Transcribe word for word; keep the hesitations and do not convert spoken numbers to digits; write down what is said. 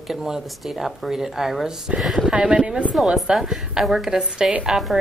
In one of the state-operated I R As. Hi, my name is Melissa. I work at a state-operated